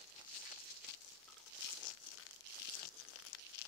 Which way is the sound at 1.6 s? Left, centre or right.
Left.